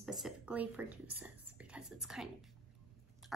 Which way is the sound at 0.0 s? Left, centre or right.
Centre.